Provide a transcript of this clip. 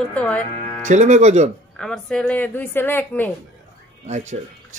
করতে হয়। ছেলে মেয়ে কজন? আমার ছেলে দুই ছেলে এক মেয়ে। আচ্ছা।